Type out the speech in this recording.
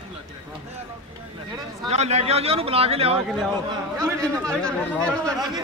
جاؤ لے کے آؤ جی، اوہنوں بلا کے لیاؤ۔